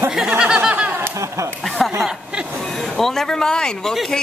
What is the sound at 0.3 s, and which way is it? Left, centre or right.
Snicker, centre.